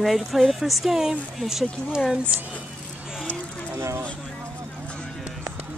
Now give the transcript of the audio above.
Ready to play the first game. They're shaking hands. I know.